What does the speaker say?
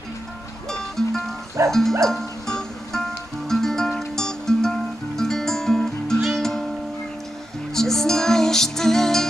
Чи знаєш ти?